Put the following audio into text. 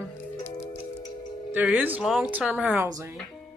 There is long-term housing.